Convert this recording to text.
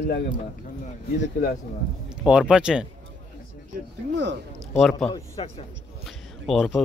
Yili kilosi. Orpachi? Ketdingmi? Orpa. Orpa.